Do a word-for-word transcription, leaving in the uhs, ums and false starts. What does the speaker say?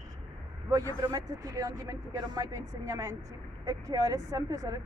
Voglio prometterti che non dimenticherò mai i tuoi insegnamenti e che ora e sempre sarò.